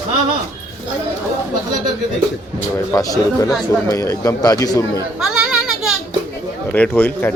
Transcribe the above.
हाँ, पतला करके दे. हे बघा, 500 रुपयाला सुरमई आहे, एकदम ताजी सुरमई. रेट होईल काय.